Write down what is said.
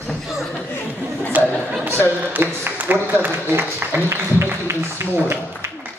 So it's what it does, and you can make it even smaller.